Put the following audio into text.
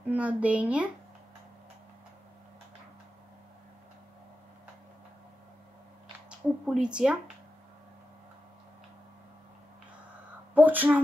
На дење. У полиција. Почна.